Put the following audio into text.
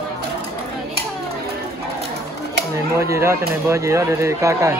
Này mua gì đó, cái này mua gì đó, để coi coi.